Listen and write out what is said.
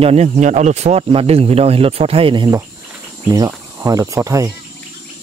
ຍ້ອນຫຍັງ? ຍ້ອນເອົາລົດຟອດມາດຶງພີ່ນ້ອງ ເຫັນລົດຟອດໄຖນີ້ ເຫັນບໍ່? ນີ້ເນາະ ຮອຍລົດຟອດໄຖ.